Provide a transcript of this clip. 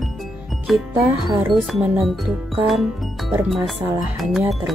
Kita harus menentukan permasalahannya terlebih.